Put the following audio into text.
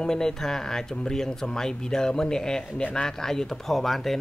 មានន័យថាអាចចម្រៀងសម័យពីដើមអ្នកណាក៏អាចយកទៅផុសបានទេ។